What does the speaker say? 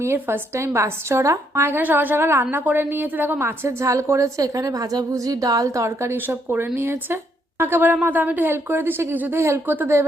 মেয়ের first time বাস চড়া। মা এখানে সকাল সকাল রান্না করে নিয়েছে, দেখো মাছের ঝাল করেছে, এখানে ভাজাভুজি, ডাল, তরকারি সব করে নিয়েছে। মাকে বলে মা আমি একটু হেল্প করে দিই, সে কিছুতেই হেল্প করতে দেবে।